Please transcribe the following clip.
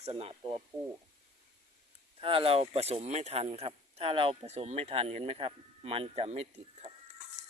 ษณะตัวผู้ ถ้าเราผสมไม่ทันครับ ถ้าเราผสมไม่ทันเห็นไหมครับ มันจะไม่ติดครับ